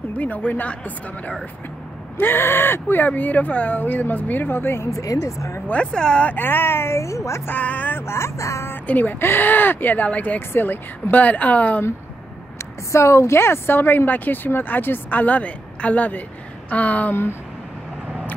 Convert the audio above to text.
We know we're not the scum of the earth. We are beautiful. We are the most beautiful things in this earth. What's up? Hey, what's up? What's up? Anyway, yeah, I like to act silly. But, so yeah, celebrating Black History Month. I love it. I love it.